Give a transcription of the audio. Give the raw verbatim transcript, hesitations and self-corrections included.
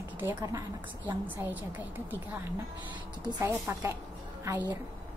Gitu ya, karena anak yang saya jaga itu tiga anak, jadi saya pakai air.